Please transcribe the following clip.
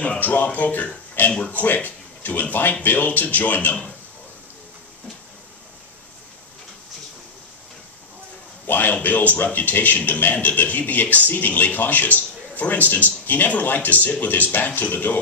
Of draw poker and were quick to invite Bill to join them. Wild Bill's reputation demanded that he be exceedingly cautious. For instance, he never liked to sit with his back to the door.